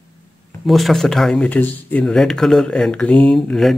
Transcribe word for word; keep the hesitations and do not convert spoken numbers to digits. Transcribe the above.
Most of the time it is in red color and green, red.